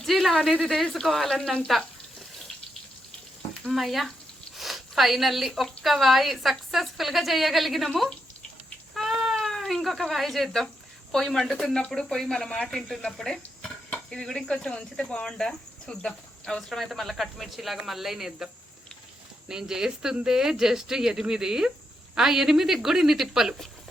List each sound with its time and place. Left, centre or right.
0.0 s a sound: centre
0.7 s speech: centre
3.7 s speech: centre
9.0 s cat: centre
9.4 s speech: centre
13.1 s dishes: centre
14.3 s speech: centre